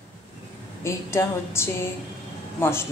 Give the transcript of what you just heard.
এইটা হচ্ছে মশলা।